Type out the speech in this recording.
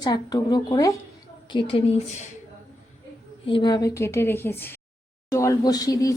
চার টুকরো করে কেটে নিয়েছি, এইভাবে কেটে রেখেছি। জল বসিয়ে দিয়েছি।